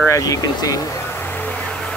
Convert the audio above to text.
As you can see.